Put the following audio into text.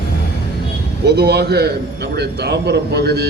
பொதுவாக நம்முடைய தாம்பரம் பகுதி